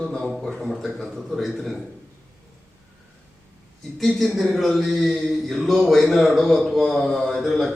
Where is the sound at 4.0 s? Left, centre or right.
Centre.